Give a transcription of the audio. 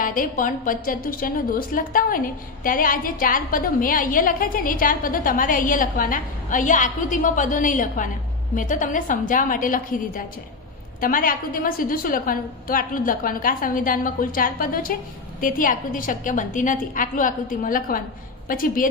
જ્યારે પણ પદચતુષ્ટયનો દોષ લખતા હોય ને, ત્યારે આ જે ચાર પદો મેં અહીંયા લખ્યા છે ને, એ ચાર પદો તમારે અહીંયા લખવાના. અહીંયા આકૃતિમાં પદો નહીં લખવાના. મેં તો તમને સમજાવવા માટે લખી દીધા છે. તમારે આકૃતિમાં સીધું શું લખવાનું? તો આટલું જ લખવાનું કે આ સંવિધાનમાં કુલ ચાર પદો છે, તેથી આકૃતિ શક્ય બનતી નથી. આટલું આકૃતિમાં લખવાનું. પછી ભેદ.